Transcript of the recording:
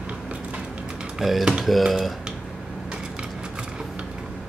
And